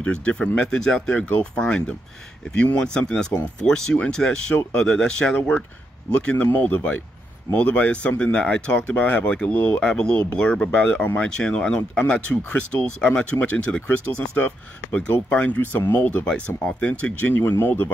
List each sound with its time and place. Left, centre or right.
0.0 s speech: centre
6.2 s speech: left
16.3 s speech: centre
17.3 s speech: left